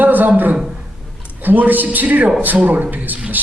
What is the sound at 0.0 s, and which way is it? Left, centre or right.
A man's voice, right.